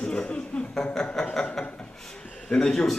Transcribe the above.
Трохи. Ти на які всі.